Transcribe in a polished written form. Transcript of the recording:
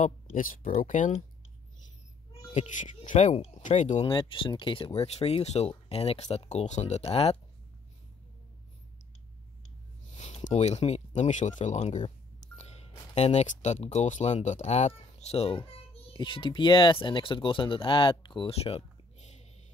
It's broken. Try doing it just in case it works for you. So nx.ghostland.at. Oh wait, let me show it for longer. nx.ghostland.at. So https nx.ghostland.at ghost shop.